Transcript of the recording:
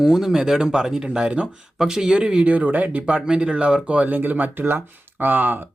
മൂന്ന് മെത്തേഡും പറഞ്ഞിട്ടുണ്ടായിരുന്നു. പക്ഷേ ഈ ഒരു വീഡിയോയിലൂടെ ഡിപ്പാർട്ട്മെൻറ്റിലുള്ളവർക്കോ അല്ലെങ്കിൽ മറ്റുള്ള